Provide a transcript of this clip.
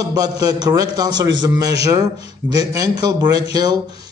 But the correct answer is the measure the ankle brachial.